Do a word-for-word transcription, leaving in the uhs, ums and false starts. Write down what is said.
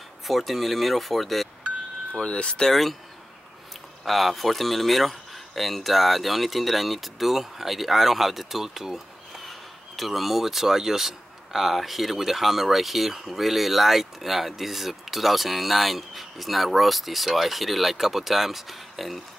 fourteen millimeter for the for the steering, uh, fourteen millimeter. And uh, the only thing that I need to do, I, I don't have the tool to to remove it, so I just uh, hit it with the hammer right here, really light. Uh, this is a two thousand nine, it's not rusty, so I hit it like a couple times and